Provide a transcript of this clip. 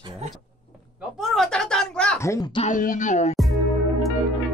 몇 번을 왔다 갔다 하는 거야? 형 때문이야.